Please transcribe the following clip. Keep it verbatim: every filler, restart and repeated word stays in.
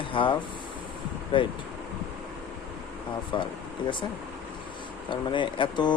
Half, right, half আর, ঠিক আছে? তার মানে এত।